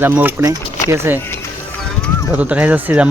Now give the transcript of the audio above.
যাব ওখানে, ঠিক আছে? যত দেখা যাচ্ছে।